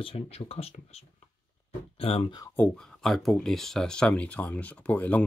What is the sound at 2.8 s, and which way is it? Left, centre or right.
Speech, centre.